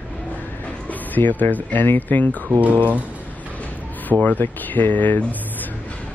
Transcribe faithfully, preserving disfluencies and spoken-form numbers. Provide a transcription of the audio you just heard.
See if there's anything cool for the kids.